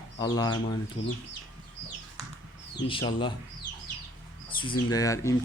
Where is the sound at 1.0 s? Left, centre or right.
Left.